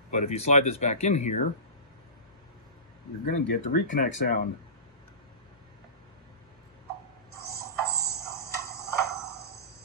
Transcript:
But if you slide this back in here, you're gonna get the reconnect sound.